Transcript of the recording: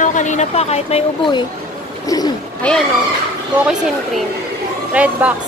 Ako kanina pa kahit may ubo eh. Ayan oh, cookies and cream. Red box.